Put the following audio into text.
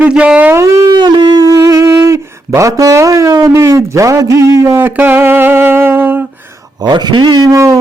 জালি বাতায়নে জাগি একা, অসীম।